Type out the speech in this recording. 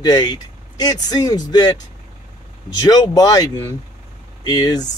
It seems that Joe Biden is